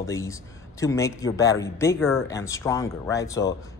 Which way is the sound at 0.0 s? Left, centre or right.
Centre.